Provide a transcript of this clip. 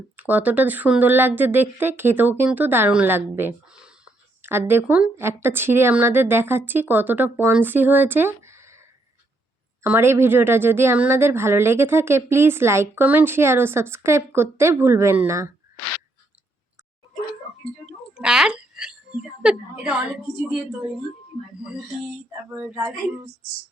কতটা সুন্দর লাগছে দেখতে, খেতেও কিন্তু দারুণ লাগবে। আর দেখুন, একটা ছিঁড়ে আপনাদের দেখাচ্ছি কতটা পন্সি হয়েছে। আমার এই ভিডিওটা যদি আপনাদের ভালো লেগে থাকে, please like, comment, share O subscribe করতে ভুলবেন না। আর এটা অনেক কিছু দিয়ে তৈরি, রুটি, তারপরে ড্রাই ফ্রুটস।